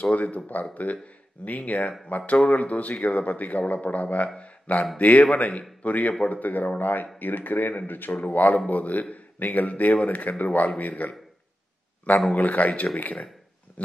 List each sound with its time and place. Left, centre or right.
0.0 s a man's voice: left
1.4 s a man's voice: left
12.4 s speech: left
13.8 s a sound: left